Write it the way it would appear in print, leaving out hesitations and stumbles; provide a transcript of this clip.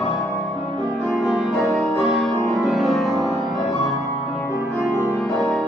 (no speech)